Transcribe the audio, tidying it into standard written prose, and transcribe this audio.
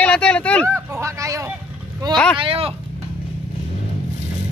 Antel, antel. Kuha kayo. Kuha kayo.